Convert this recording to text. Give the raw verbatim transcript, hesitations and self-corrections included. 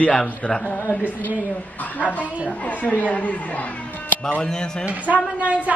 Abstract. Oo, gusto niya yung abstract. Surrealism. Bawal na yan sa'yo. Sama na yun sa.